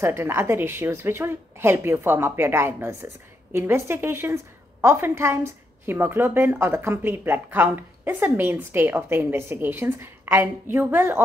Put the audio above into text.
Certain other issues which will help you firm up your diagnosis. Investigations, oftentimes hemoglobin or the complete blood count is the mainstay of the investigations, and you will